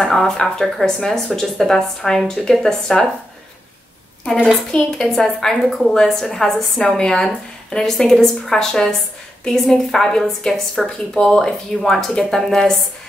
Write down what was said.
Off after Christmas, which is the best time to get this stuff. And it is pink. It says, "I'm the coolest," and has a snowman. And I just think it is precious. These make fabulous gifts for people if you want to get them this.